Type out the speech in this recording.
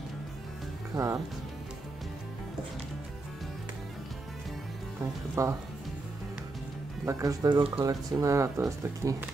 Kart. Tutaj chyba dla każdego kolekcjonera to jest taki